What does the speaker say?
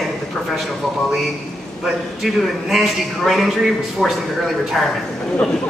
The Professional Football League, but due to a nasty groin injury, was forced into early retirement.